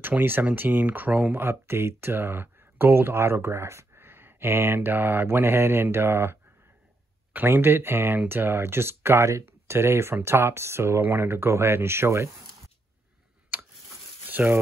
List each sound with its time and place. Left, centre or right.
0.0 s speech: right
1.3 s speech: right
7.3 s speech: right
13.5 s a sound: right